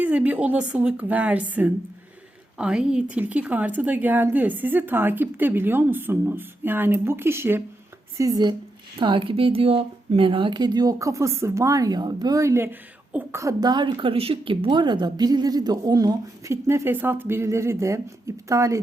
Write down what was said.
Bize bir olasılık versin. Ay, tilki kartı da geldi. Sizi takipte biliyor musunuz? Yani bu kişi sizi takip ediyor, merak ediyor. Kafası var ya böyle o kadar karışık ki, bu arada birileri de onu fitne fesat birileri de iptal.